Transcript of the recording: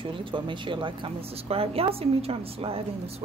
Truly 12. Make sure you like, comment, subscribe. Y'all see me trying to slide in this way.